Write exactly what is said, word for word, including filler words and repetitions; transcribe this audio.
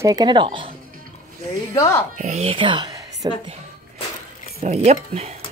Taking it all. There you go. There you go. So, so yep.